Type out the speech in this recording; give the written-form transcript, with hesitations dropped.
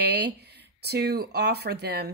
to offer them.